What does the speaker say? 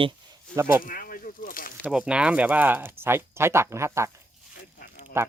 ระบบ น้ำไว้ทั่วๆไป ระบบน้ำแบบว่าใช้ตักนะฮะตัก ใช้ผักเอา ตัก